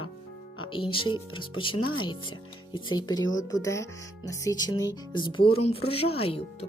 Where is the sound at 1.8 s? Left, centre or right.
Left.